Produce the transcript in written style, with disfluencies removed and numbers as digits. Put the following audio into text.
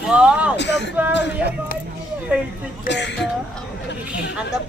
அந்த பாவிய அந்த.